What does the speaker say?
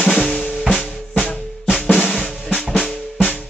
3、4。